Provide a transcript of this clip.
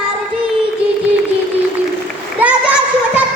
जी जी जी जी जी जी. राजा.